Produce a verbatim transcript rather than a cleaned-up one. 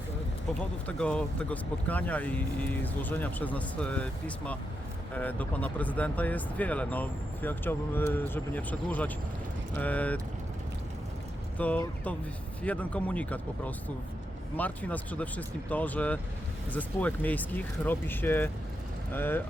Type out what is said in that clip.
Powodów tego, tego spotkania i, i złożenia przez nas e, pisma e, do pana prezydenta jest wiele. No, ja chciałbym, e, żeby nie przedłużać, e, to, to jeden komunikat po prostu. Martwi nas przede wszystkim to, że ze spółek miejskich robi się e,